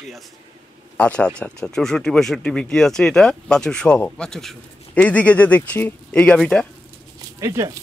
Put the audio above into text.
আচ্ছা আচ্ছা আচ্ছা, 64-65 বিক্রি আছে, এটা বাছুর সহ। বাছুর সহ। এইদিকে যে দেখছি এই গাভীটা, এইটা?